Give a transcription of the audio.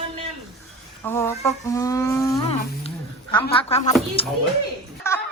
โอ้โหปั๊บ หำพักหำพัก เอาเว้ย